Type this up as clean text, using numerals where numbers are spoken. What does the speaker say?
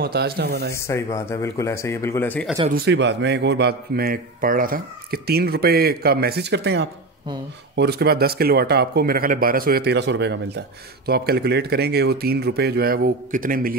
मोहताज ना बनाए। सही बात है, बिल्कुल ऐसा ही है, बिल्कुल ऐसे ही। अच्छा, दूसरी बात, मैं एक और बात मैं पढ़ रहा था कि 3 रुपये का मैसेज करते हैं आप और उसके बाद 10 किलो आटा आपको मेरा ख्याल है 1200 या 1300 रुपये का मिलता है। तो आप कैलकुलेट करेंगे वो 3 रुपये जो है वो कितने मिलियन।